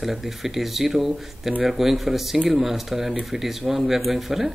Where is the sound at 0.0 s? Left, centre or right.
Centre.